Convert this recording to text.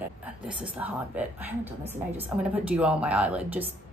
And this is the hard bit. I haven't done this in ages. I'm gonna put Duo on my eyelid just